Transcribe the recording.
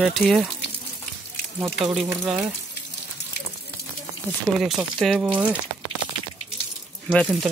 बैठी है, बहुत तगड़ी मुर्रा है, उसको भी देख सकते हैं। वो है बेहतरीन।